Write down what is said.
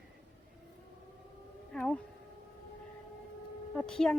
เอาเที่ยง